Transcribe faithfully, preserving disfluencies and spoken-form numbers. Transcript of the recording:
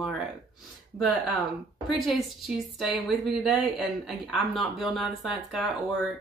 But um, appreciate you staying with me today. And I, I'm not Bill Nye the Science Guy or